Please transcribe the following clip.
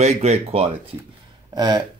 Great, great quality.